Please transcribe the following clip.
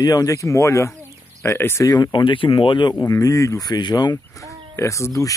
E onde é que molha? É isso aí, onde é que molha o milho, o feijão, essas